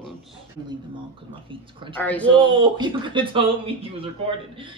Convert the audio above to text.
Leave them on because my feet's crunchy. All right, so whoa, you could have told me you was recording.